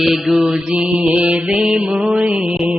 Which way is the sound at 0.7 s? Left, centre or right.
Right.